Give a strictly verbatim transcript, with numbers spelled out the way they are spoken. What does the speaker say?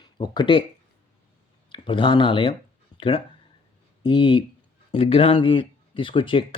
ఒక్కటే ప్రధాన ఆలయం. ఇక్కడ ఈ విగ్రహాన్ని తీసుకొచ్చే.